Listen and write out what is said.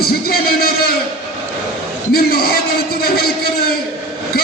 ಸಿದ್ದರಾಮಯ್ಯನವರೇ, ನಿಮ್ಮ ಆಡಳಿತದ ವೈಖರಿ.